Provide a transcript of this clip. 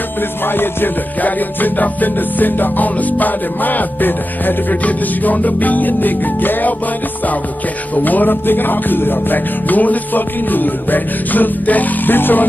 It's my agenda. Got agenda, I'm finna send her on the spot in my bender. Had to pretend that she gonna be a nigga, gal, but it's all okay. But what I'm thinking, I could, I'm back. Ruin this fucking hood, right? Took that bitch on.